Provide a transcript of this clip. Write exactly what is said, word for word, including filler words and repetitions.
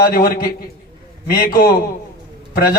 కాదు ఎవరికి. మీకు ప్రజా.